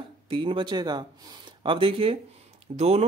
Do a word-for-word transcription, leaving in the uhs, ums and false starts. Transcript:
तीन बचेगा। अब देखिए दोनों।